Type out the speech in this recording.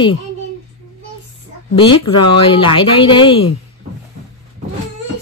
And then this. Biết rồi, lại đây đi.